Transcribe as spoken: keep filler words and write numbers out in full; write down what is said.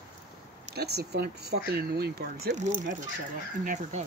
That's the fun, fucking annoying part, is it will never shut up. It never does.